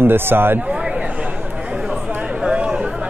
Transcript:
This side.